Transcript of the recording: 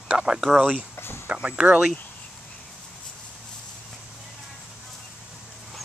Got my girlie. Got my girlie.